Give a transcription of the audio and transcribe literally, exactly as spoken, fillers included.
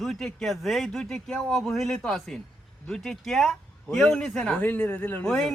দুই টেকিয়া, যেই দুই টেকিয়া অবহেলিত আছেন, দুই টেকিয়া কেউ নিছে না। ওই।